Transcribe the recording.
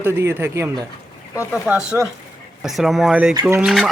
দিয়ে থাকি আমরা? কত? 500। আসসালামু আলাইকুম।